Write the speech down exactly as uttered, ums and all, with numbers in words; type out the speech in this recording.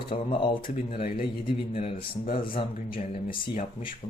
Ortalama altı bin lira ile yedi bin lira arasında zam güncellemesi yapmış.